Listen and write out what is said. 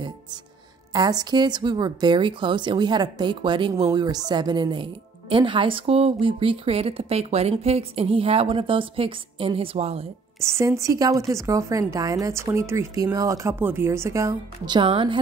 As kids, we were very close and we had a fake wedding when we were 7 and 8. In high school, we recreated the fake wedding pics and he had one of those pics in his wallet. Since he got with his girlfriend Dinah, 23 female, a couple of years ago, John has